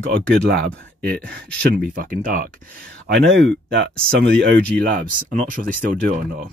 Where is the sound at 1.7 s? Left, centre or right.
Right.